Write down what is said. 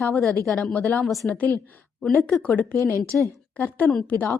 8வது அதிகாரம் 1ஆம் வசனத்தில், உனக்கு கொடுப்பேன் என்று கர்த்தர் உன் பிதா.